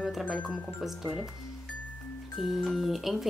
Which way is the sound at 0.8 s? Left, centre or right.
Centre.